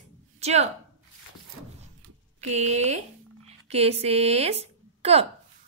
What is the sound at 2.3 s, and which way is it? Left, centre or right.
Speech, centre.